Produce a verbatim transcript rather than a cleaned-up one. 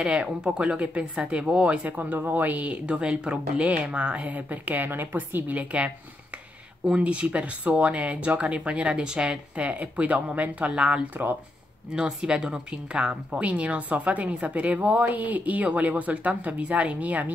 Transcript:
Un po' quello che pensate voi, secondo voi dov'è il problema, eh, perché non è possibile che undici persone giocano in maniera decente e poi da un momento all'altro non si vedono più in campo. Quindi non so, fatemi sapere voi, io volevo soltanto avvisare i miei amici.